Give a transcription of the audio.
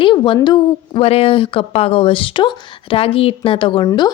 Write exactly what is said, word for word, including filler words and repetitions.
ಒಂದೂವರೆ ಕಪ್ ಆಗುವಷ್ಟು ರಾಗಿ ಹಿಟ್ಟನ್ನ ತಗೊಂಡು.